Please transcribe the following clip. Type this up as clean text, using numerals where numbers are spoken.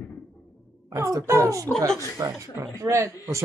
I have to pass, pass, pass, pass. Red.